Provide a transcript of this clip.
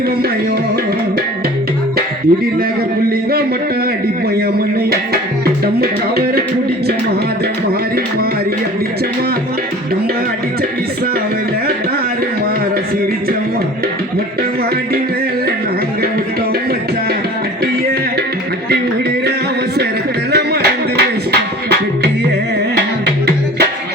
மயம். திடீர்னாக புள்ளிங்க மொட்டை அடிப்போம் மண்ணைய. நம்ம கவர குடிச்சமா, அதை மாறி மாறி அடிச்சமா. நம்ம அடிச்ச கிசாவில தாறு மாற சிரிச்சமா. மொட்டை மாடி மேல நாங்க விட்டோம் மச்சான். அட்டிய அட்டி விடுற அவசரத்துல மறந்து வச்சிட்டோம் பெட்டிய.